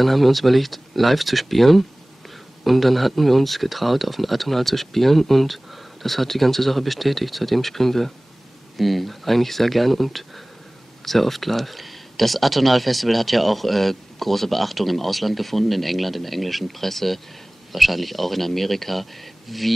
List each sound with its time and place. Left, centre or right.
0.0 s speech: centre